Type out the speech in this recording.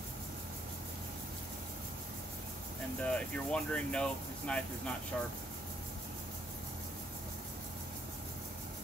And if you're wondering, no, this knife is not sharp.